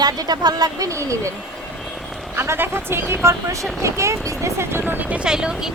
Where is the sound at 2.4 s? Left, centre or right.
Right.